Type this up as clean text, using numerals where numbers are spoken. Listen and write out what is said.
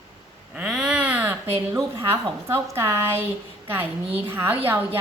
เป็นรูปเท้าของเจ้าไก่ ไก่มีเท้าย